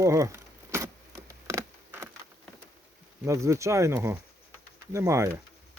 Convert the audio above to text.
Надзвичайного немає.